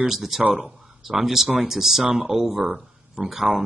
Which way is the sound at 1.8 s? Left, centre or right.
Centre.